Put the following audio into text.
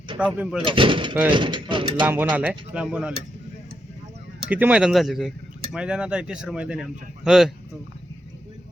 राव पिंपळगाव. होय, लांबून आलाय. लांबून आले. किती मैदान झाले ते? मैदानात आहे, तिसरं मैदान आहे आमचं. होय. हो.